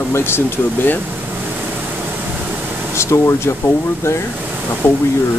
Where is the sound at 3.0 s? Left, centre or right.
Left.